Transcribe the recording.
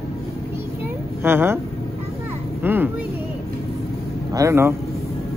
হ্যাঁ হ্যাঁ, I don't know.